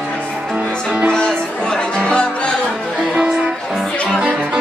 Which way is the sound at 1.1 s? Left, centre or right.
Centre.